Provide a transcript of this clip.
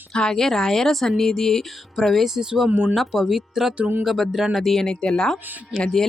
ಹಾಗೆ ರಾಯರ ಸನ್ನಿಧಿ ಪ್ರವೇಶಿಸುವ ಮುನ್ನ ಪವಿತ್ರ ತುಂಗಭದ್ರಾ ನದಿ ಏನೈತೆಲ್ಲ ನದಿಯಲ್ಲಿ.